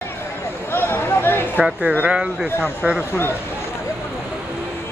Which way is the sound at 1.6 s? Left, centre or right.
Right.